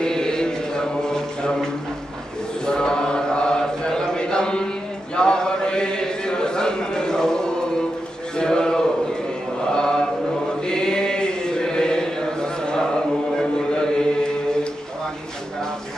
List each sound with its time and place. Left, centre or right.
0.0 s mantra: centre
2.6 s chant: centre
5.1 s a sound: left
9.7 s mantra: centre
10.6 s chant: centre
13.4 s a sound: left